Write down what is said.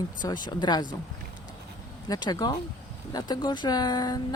Coś od razu. Dlaczego? Dlatego, że